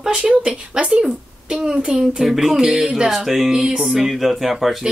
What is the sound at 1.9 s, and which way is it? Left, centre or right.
Speech, centre.